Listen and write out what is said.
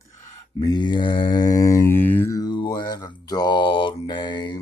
Me and you and a dog named.